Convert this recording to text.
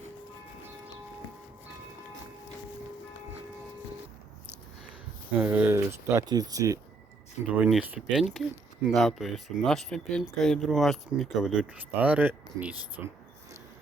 Кстати, ці двойні ступеньки, да, то есть одна ступенька і друга ступенька ведуть в старе місце.